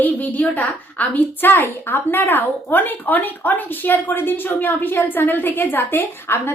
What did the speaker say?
এই ভিডিওটা আমি চাই আপনারাও অনেক অনেক অনেক শেয়ার করে দিন সৌমিয়া অফিসিয়াল চ্যানেল থেকে, যাতে আপনাদের।